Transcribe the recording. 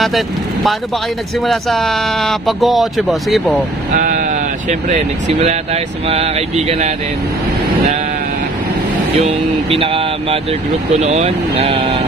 Natin, paano ba kayo nagsimula sa pag-kotse, boss? Sige po. Syempre, nagsimula tayo sa mga kaibigan natin na yung pinaka-mother group ko noon na.